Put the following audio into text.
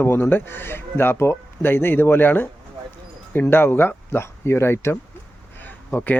പോകുന്നുണ്ട്. ഇതാ അപ്പോൾ ഇതുപോലെയാണ് ഉണ്ടാവുക. ഇതാ ഈ ഒരു ഐറ്റം. ഓക്കെ.